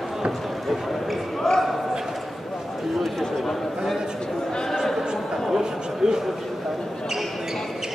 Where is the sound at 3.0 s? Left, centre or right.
Centre.